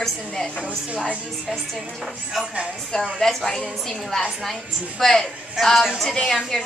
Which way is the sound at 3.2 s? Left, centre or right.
Centre.